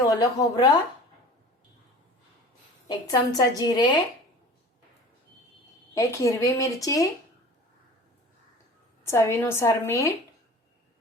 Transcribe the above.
ओलं खोबरं, 1 चमचा जिरे, एक हिरवी मिरची, चवीनुसार मीठ.